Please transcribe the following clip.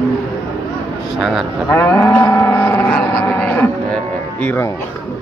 Sangar. Sangar tapi ini. Ireng.